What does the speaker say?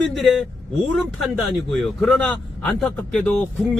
국민들의 옳은 판단이고요. 그러나 안타깝게도 국민